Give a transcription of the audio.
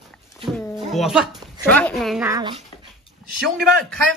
果蒜，吃饭。没拿来。兄弟们，开。